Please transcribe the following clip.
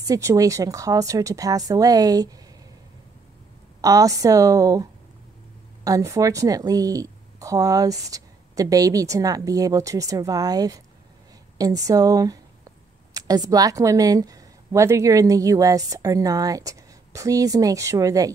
Situation caused her to pass away, also unfortunately caused the baby to not be able to survive. And so as Black women, whether you're in the U.S. or not, please make sure that